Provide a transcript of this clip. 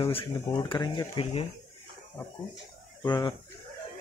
लोग इसके अंदर बोर्ड करेंगे, फिर ये आपको पूरा।